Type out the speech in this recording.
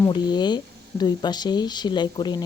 মুড়িয়ে দুই পাশেই সেলাই করে নেব।